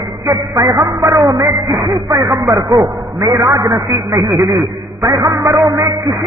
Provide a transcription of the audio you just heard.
कि पैगंबरों में किसी पैगंबर को मेराज नसीब नहीं हुई, पैगंबरों में किसी।